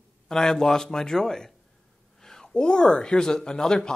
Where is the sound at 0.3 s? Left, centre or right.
Centre.